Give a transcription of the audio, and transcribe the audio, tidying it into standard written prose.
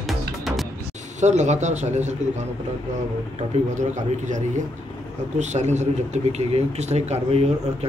Sir, लगातार silencer की दुकानों पर ट्रैफिक विभाग द्वारा कार्रवाई की जा रही है। कुछ साइलेंसर भी जब्त भी किए गए हैं। किस तरह की कार्रवाई और क्या?